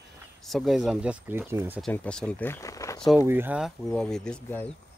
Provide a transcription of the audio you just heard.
So guys, I'm just greeting a certain person there. So we were with this guy.